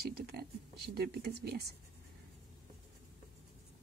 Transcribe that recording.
She did that. She did it because of yes.